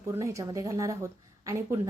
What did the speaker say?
पूर्ण ह्याच्यामध्ये घालणार आहोत आणि पुन्हा.